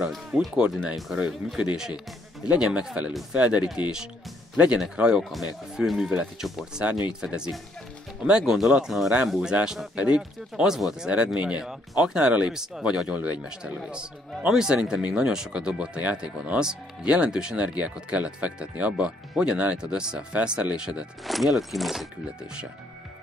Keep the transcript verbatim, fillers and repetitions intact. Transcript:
Hogy úgy koordináljuk a rajok működését, hogy legyen megfelelő felderítés, legyenek rajok, amelyek a főműveleti csoport szárnyait fedezik, a meggondolatlan rámbózásnak pedig az volt az eredménye, hogy aknára lépsz, vagy agyonlő egy mesterlövész. Ami szerintem még nagyon sokat dobott a játékon az, hogy jelentős energiákat kellett fektetni abba, hogyan állítod össze a felszerelésedet, mielőtt kimész egy küldetésre.